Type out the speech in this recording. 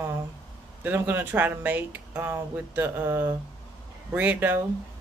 That I'm gonna try to make with the bread dough.